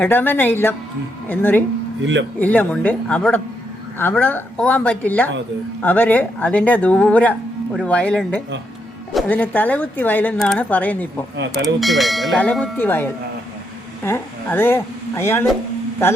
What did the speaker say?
എടമന ഇല്ലം എന്നൊരു ഇല്ലമുണ്ട്. അവിടെ പോകാൻ പറ്റില്ല. അവർ അതിന്റെ ദൂരെ ഒരു വയലുണ്ട്, അതിന് തലകുത്തി വയലെന്നാണ് പറയുന്നത് ഇപ്പോൾ. തലകുത്തി വയൽ. തലകുത്തി വയൽ. അത് അയാൾ തല